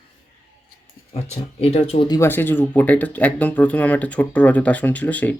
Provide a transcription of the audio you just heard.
আচ্ছা, এটা হচ্ছে অধিবাসী যে রূপোটা, এটা একদম প্রথমে আমার একটা ছোট্ট রজত আসন ছিল সেই।